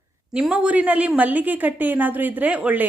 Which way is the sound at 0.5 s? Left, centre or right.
Centre.